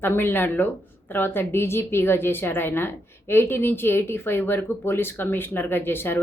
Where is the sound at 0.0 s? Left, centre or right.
Left.